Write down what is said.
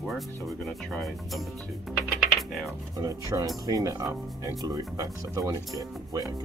Work, so we're going to try number two. Now I'm going to try and clean that up and glue it back, so I don't want it to get wet again.